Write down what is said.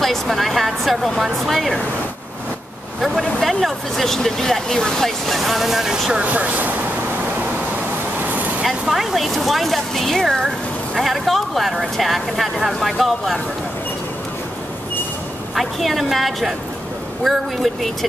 Replacement I had several months later. There would have been no physician to do that knee replacement on an uninsured person. And finally, to wind up the year, I had a gallbladder attack and had to have my gallbladder removed. I can't imagine where we would be today.